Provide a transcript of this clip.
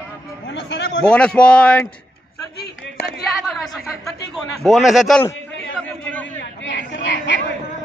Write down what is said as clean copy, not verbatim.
Bonus point, bonus है, चल।